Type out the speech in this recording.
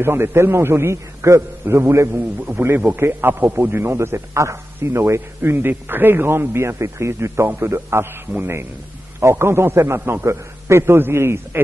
Légende est tellement jolie que je voulais vous l'évoquer à propos du nom de cette Arsinoé, une des très grandes bienfaitrices du temple de Ashmunein. Or, quand on sait maintenant que Pétosiris est